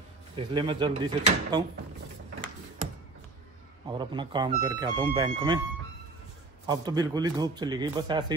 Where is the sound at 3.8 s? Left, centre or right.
Centre.